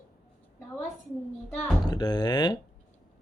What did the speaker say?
나왔습니다. 그래.